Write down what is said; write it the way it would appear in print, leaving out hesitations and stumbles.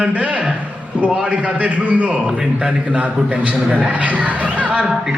అంటే వాడి కథ ఎట్లుందో. వినటానికి నాకు టెన్షన్ గానే.